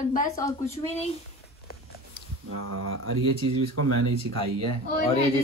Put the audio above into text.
बस और कुछ भी नहीं। हाँ, और ये चीज़ भी इसको मैंने ही सिखाई है। और ये।